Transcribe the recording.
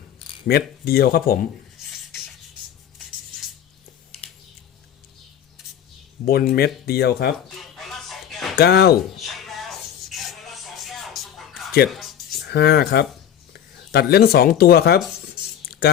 เม็ดเดียวครับผม บนเม็ดเดียวครับ 9 7 5 ครับ ตัดเล่น 2 ตัวครับ